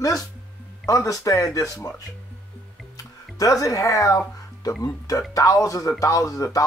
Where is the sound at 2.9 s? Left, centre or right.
Left.